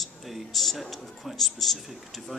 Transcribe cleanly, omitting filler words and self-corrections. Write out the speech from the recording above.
A set of quite specific devices.